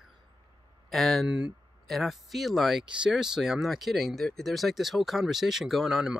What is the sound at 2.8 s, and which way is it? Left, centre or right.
Speech, centre.